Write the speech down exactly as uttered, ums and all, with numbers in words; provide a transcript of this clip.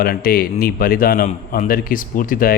అంటే నీ బలిదానం అందరికీ స్ఫూర్తిదాయక.